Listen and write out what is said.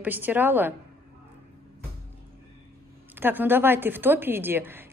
Постирала. Так, ну давай ты в топе иди.